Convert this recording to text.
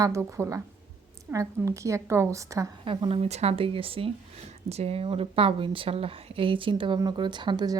ছাদও খোলা। এখন কি একটা অবস্থা। এখন আমি ছাদে গেছি যে ওরে পাবো ইনশাল্লাহ, এই চিন্তা ভাবনা করে ছাদে।